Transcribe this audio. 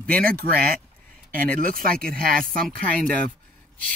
Vinaigrette, and it looks like it has some kind of